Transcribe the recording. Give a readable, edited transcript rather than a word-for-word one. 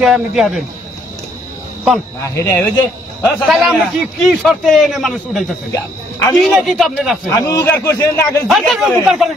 আপনি দিয়ে হবেন কোন? তাহলে আপনি কি কি শর্তে এনে মানুষ উঠাইতেছেন? আমি নাকি তো আপনার কাছে আমি উগার করছি না, আগে উপকার করেন।